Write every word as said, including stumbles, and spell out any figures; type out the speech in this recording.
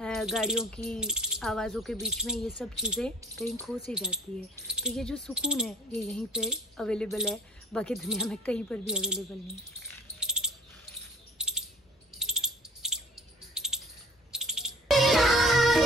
गाड़ियों की आवाज़ों के बीच में ये सब चीज़ें कहीं खो सी जाती है। तो ये जो सुकून है ये यहीं पे अवेलेबल है, बाकी दुनिया में कहीं पर भी अवेलेबल नहीं।